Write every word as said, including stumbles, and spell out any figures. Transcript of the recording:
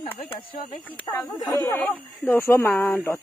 Đâu số mà.